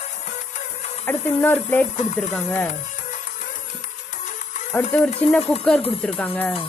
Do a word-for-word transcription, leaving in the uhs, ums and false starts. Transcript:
அடுத்து இன்னொரு பிளேட் கொடுத்துருக்காங்க. அடுத்து ஒரு சின்ன குக்கர் கொடுத்துருக்காங்க.